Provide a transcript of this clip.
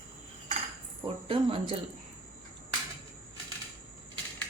போட்டு மஞ்சள்.